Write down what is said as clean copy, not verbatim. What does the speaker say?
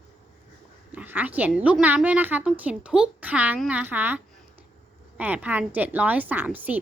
นะคะ เขียนลูกน้ำด้วยนะคะ ต้องเขียนทุกครั้งนะคะ 8,730